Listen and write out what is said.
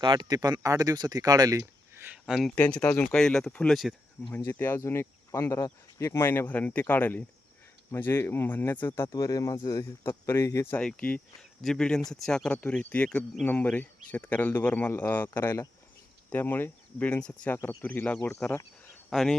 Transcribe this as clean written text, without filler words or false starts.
8 ते 8 दिवसात ही काढायला येईल. आणि त्यांच्यात अजून काहीला तर फुलंच आहेत, म्हणजे ते अजून एक 15 एक महिन्याभराने ते काढायला येईल. म्हणजे म्हणण्याचं तात्पर्य, माझं तात्पर्य हेच आहे की जी BDN 711 तूर आहे ती एक नंबर आहे शेतकऱ्याला दुबार माल करायला. त्यामुळे BDN 711 तूर ही लागवड करा आणि.